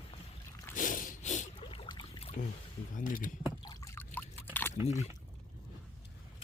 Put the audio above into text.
이거 한 입이. 한 입이.